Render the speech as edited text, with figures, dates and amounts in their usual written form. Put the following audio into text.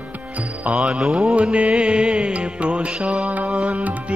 আননে প্রশান্তি।